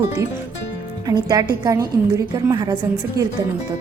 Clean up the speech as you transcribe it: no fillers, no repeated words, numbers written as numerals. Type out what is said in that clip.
होती आणि त्या ठिकाणी इंदुरीकर महाराजांचं कीर्तन होतं.